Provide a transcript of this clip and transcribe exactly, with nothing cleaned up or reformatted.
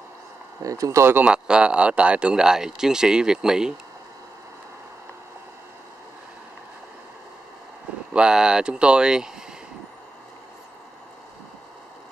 Chúng tôi có mặt ở tại tượng đài chiến sĩ Việt Mỹ và chúng tôi.